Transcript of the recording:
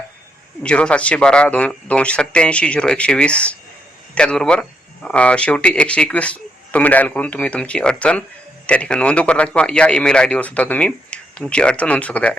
0712 287 0120, त्याचबरोबर शेवटी 121 तुम्ही डायल करून तुम्ही तुमची अडचण त्या ठिकाणी नोंदवू करता किंवा या ईमेल IDवर सुद्धा तुम्ही तुमची अडचण नोंदवू शकता.